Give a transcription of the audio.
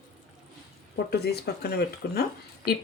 పొట్టు తీసి పక్కన పెట్టుకున్నా. ఈ